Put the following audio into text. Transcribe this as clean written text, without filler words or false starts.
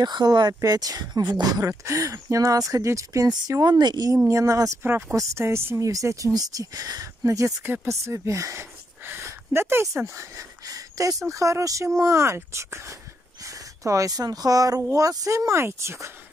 Ехала опять в город. Мне надо сходить в пенсионный, и мне надо справку о составе семьи взять, унести на детское пособие. Да, Тайсон? Тайсон хороший мальчик. Тайсон хороший мальчик.